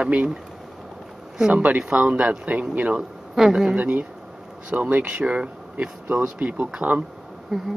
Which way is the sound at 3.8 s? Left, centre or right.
Right.